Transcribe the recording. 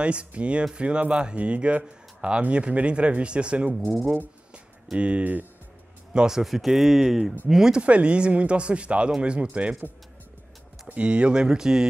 Espinha, frio na barriga. A minha primeira entrevista ia ser no Google e, nossa, eu fiquei muito feliz e muito assustado ao mesmo tempo. E eu lembro que